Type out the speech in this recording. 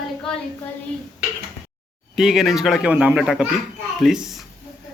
ಟೀಗೆ ನೆಂಚ್ಕೊಳ್ಳೋಕ್ಕೆ ಒಂದು omelette ಹಾಕಪ್ಪಿ please.